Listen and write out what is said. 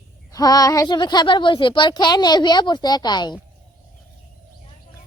হ্যাঁ হ্যাঁ, সবাই খাবার বসে পর খেয়ে নিয়ে হুইয়া পড়ছে একাই।